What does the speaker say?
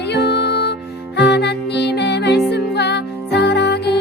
하나님의 말씀과 사랑을.